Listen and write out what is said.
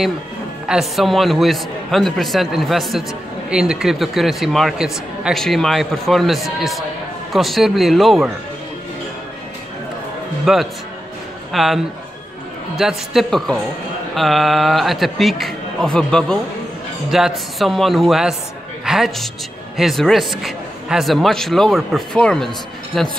As someone who is 100% invested in the cryptocurrency markets. Actually, my performance is considerably lower. But that's typical at the peak of a bubble, that someone who has hedged his risk has a much lower performance than